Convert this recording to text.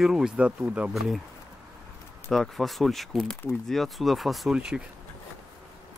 Доберусь до туда, блин. Так, фасольчик, уйди отсюда, фасольчик.